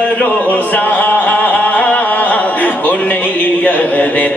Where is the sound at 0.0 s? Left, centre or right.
Left.